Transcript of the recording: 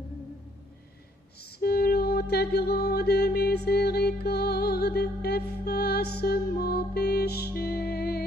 Selon ta grande miséricorde, efface mon péché.